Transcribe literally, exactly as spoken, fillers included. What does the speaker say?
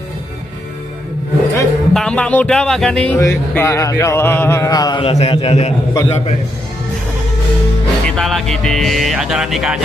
Tampak muda Pak Gani. Masya Allah, alhamdulillah sehat sehat sehat. Kita lagi di acara nikahnya.